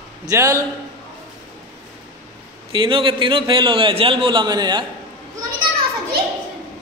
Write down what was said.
जल। तीनों के तीनों फेल हो गए। जल बोला मैंने यार।